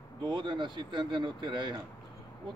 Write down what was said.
2 دن اسیں، 3 دن اوتھے رہے ہاں۔